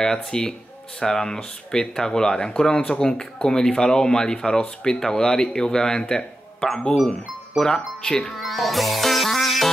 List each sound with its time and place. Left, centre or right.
0.0 s speech: centre
8.4 s music: centre